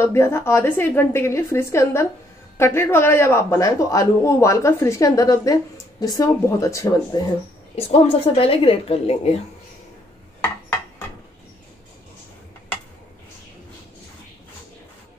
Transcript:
रख दिया था आधे से 1 घंटे के लिए फ्रिज के अंदर। कटलेट वगैरह जब आप बनाएं तो आलू को उबाल कर फ्रिज के अंदर रख दें, जिससे वो बहुत अच्छे बनते हैं। इसको हम सबसे पहले ग्रेट कर लेंगे।